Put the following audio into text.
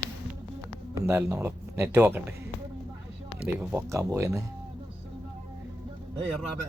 എന്തായാലും നമ്മൾ നെറ്റ് നോക്കട്ടെ. ഇതിപ്പോൾ പൊക്കാൻ പോയെന്ന്. الرابع.